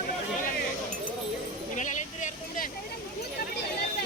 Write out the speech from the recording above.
ನೀವೆಲ್ಲ.